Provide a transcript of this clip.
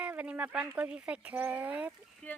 วันนี้มาปั้นกล้วยพี่ไฟครับ